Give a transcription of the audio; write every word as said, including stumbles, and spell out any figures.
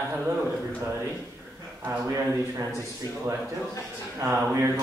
Hello, everybody. Uh, we are the Transit Street Collective. Uh, we are